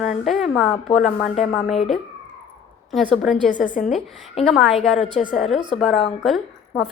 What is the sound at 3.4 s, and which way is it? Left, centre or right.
Speech, left.